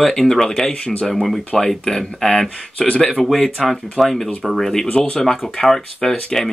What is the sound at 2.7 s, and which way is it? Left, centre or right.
Speech, left.